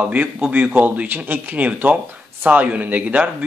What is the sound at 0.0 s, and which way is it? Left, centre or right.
A man's voice, right.